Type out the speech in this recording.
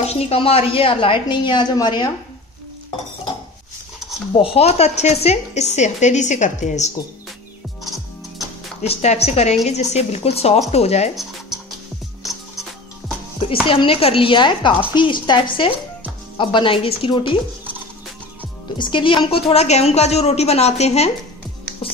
रोशनी कम आ रही है और लाइट नहीं है आज हमारे यहाँ। बहुत अच्छे से इससे हथेली से करते हैं इसको, इस टाइप से करेंगे जिससे बिल्कुल सॉफ्ट हो जाए। तो इसे हमने कर लिया है काफ़ी इस टाइप से। अब बनाएंगे इसकी रोटी। तो इसके लिए हमको थोड़ा गेहूं का जो रोटी बनाते हैं।